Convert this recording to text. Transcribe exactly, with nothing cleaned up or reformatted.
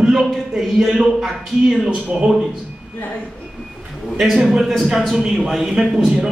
Bloques de hielo aquí en los cojones. Ese fue el descanso mío. Ahí me pusieron.